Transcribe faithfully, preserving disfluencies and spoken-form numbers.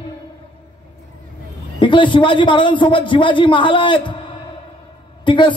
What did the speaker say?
इकडे शिवाजी महाराजांसोबत जिवाजी महाल आहेत, तिकडे.